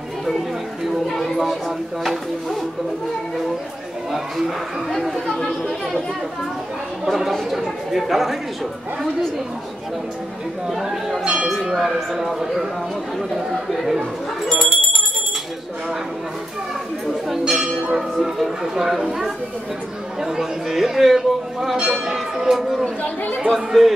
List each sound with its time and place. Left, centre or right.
1.0 s speech: centre
5.5 s speech: centre
7.1 s speech: centre
10.7 s speech: centre
17.3 s bell: centre
18.2 s speech: centre
21.7 s speech: right
22.0 s speech: centre
23.0 s speech: left
23.5 s speech: centre